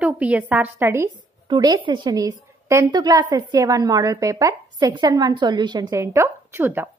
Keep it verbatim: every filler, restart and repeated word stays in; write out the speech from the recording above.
To P S R Studies. Today's session is tenth class S A one model paper section one solutions ఏంటో చూద్దాం.